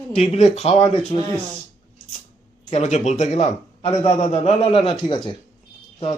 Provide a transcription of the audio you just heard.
টেবিলে খাওয়া এনেছিল, ইস কেন যে বলতে গেলাম। আরে দাদা দাদা, না না না না, ঠিক আছে।